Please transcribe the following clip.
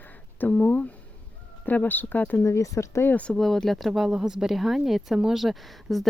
Тому треба шукати нові сорти, особливо для тривалого зберігання, і це може